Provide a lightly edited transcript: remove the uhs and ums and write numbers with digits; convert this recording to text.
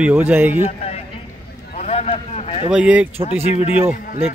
हो जाएगी। तो भाई ये एक छोटी सी वीडियो लेकर।